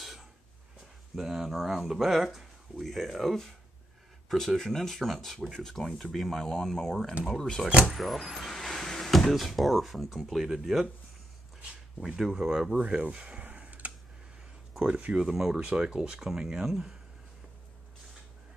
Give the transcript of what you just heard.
Then around the back, we have Precision Instruments, which is going to be my lawnmower and motorcycle shop. It is far from completed yet. We do, however, have quite a few of the motorcycles coming in.